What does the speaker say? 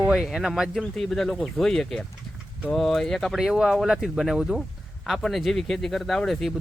હોય એના માધ્યમથી બધા લોકો જોઈ શકે. તો એક આપણે એવું આ ઓલાથી જ બનાવ્યું હતું. આપણને જેવી ખેતી કરતા આવડે છે એ.